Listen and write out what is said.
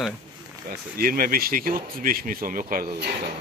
25'liki 35 ming so'm yuqorida turgan.